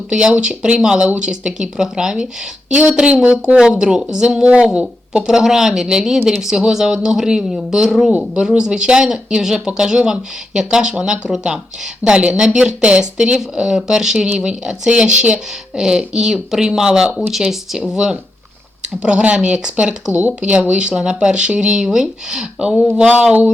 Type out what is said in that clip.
Тобто я приймала участь в такій програмі і отримую ковдру зимову по програмі для лідерів всього за 1 гривню. Беру, беру, звичайно, і вже покажу вам, яка ж вона крута. Далі, набір тестерів, перший рівень. Це я ще і приймала участь в програмі «Експерт Клуб». Я вийшла на перший рівень. Вау!